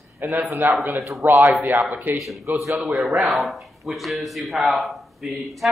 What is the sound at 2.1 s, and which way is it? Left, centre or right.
Speech, centre.